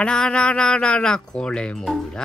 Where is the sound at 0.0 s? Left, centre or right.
Centre.